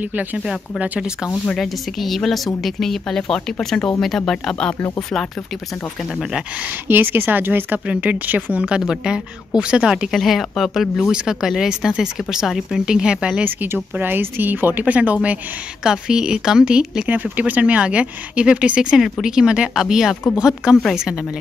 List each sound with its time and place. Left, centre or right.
0.0 s speech: right
1.5 s a woman's voice: centre
6.6 s speech: right
7.8 s speech: right
10.1 s a woman's voice: centre
11.1 s speech: centre
13.4 s speech: right
15.8 s speech: centre
17.1 s speech: right; by 21.3 s centre